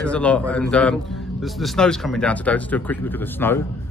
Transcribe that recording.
There's a lot, and the snow's coming down today. Let's do a quick look at the snow.